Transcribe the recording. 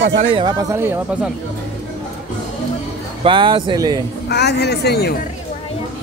Pasar ella, va a pasar ella, va a pasar. Pásele. Pásele, señor.